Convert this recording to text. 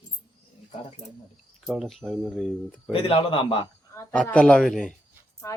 काढाच लागणार आहे. काढाच लागणार आहे. कधी लावला होता आंबा? आता लावेल आहे.